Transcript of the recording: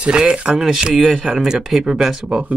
Today, I'm going to show you guys how to make a paper basketball hoop.